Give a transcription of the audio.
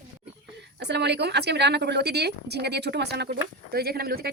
আসসালামু আলাইকুম। আজকে আমি রান্না করবো লতি দিয়ে ঝিঙ্গা দিয়ে ছোটো মাছ রান্না করবো। তো এই যেখানে আমি লতি।